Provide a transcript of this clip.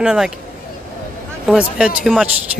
Like, it was too much.